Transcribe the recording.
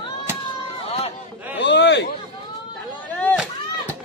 Ôi.